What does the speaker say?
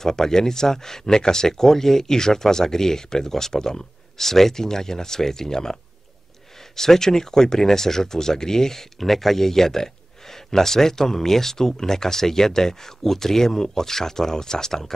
Paljenica neka se kolje i žrtva za grijeh pred Gospodom. Svetinja je nad svetinjama. Svećenik koji prinese žrtvu za grijeh, neka je jede. Na svetom mjestu neka se jede u trijemu od šatora od sastanka.